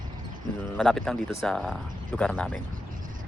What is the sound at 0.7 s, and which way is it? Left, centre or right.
Speech, centre.